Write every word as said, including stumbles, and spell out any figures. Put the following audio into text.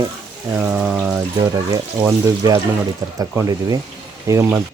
ಜೋರಾಗಿ ಒಂದು ಉಬ್ಬೆ ಆದಮೇಲೆ ನೋಡಿ ಈ ಥರ ತಕ್ಕೊಂಡಿದ್ದೀವಿ. ಈಗ ಮತ್ತು.